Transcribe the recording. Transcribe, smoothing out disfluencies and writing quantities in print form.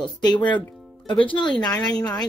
They were originally $9.99.